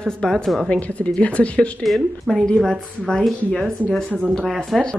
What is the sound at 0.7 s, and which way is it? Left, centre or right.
Speech, left.